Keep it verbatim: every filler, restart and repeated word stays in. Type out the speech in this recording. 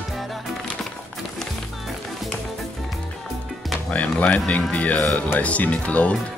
I am lightening the uh, glycemic load.